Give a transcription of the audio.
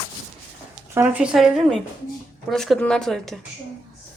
Sana bir şey söyleyebilir miyim? Burası kadınlar tuvaleti. Bir şey olmaz.